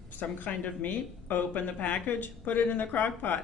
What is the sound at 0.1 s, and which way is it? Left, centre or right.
A man's voice, left.